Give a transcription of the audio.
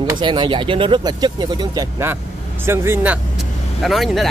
Con xe này vậy chứ nó rất là chất nha cô chú anh chị. Nè, sơn zin nè, ta nói nhìn nó.